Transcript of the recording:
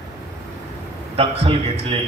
दखल घेतलेली.